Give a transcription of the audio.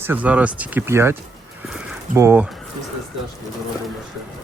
Зараз тільки 5, бо Після стяжки зробимо ще.